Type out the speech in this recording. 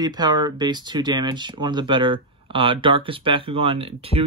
Power base 2 damage, one of the better. Darkest Bakugan 2